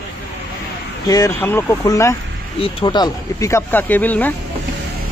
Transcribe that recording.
फिर हम लोग को खुलना है ये टोटल ये पिकअप का केबल में।